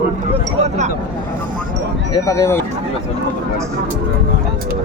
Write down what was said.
এ পাকে।